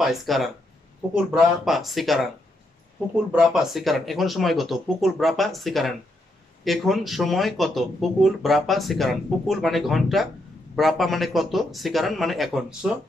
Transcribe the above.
Sekarang? Pukul berapa sekarang? Pukul berapa sekarang? এখন সময় কত? Pukul berapa sekarang? এখন সময় কত? Pukul berapa sekarang? Pukul মানে ঘন্টা, berapa মানে কত, sekarang মানে এখন। সো।